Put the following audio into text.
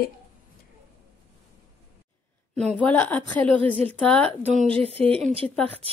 Donc voilà après le résultat. Donc j'ai fait une petite partie.